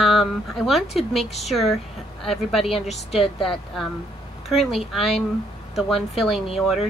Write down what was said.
I want to make sure everybody understood that currently I'm the one filling the order.